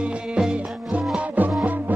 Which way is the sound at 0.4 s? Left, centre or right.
Centre.